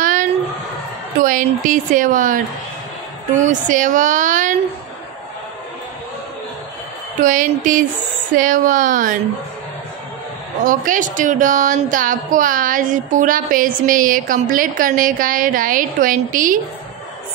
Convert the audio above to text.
27, 2 7 27। Okay student, तो आपको आज पूरा पेज में ये कंप्लीट करने का है। राइट 20।